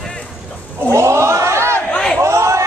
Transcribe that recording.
โอ้ย